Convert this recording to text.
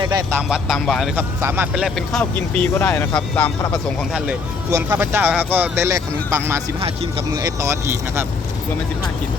กได้ตามวัดตามวาเลยครับ สามารถไปแลกเป็นข้าวกินฟรีก็ได้นะครับ ตามพระประสงค์ของท่านเลย ส่วนข้าพเจ้าครับก็ได้แลกขนมปังมา 15 ชิ้นกับมือไอ้ตอดอีกนะครับรวมเป็น 15 ชิ้น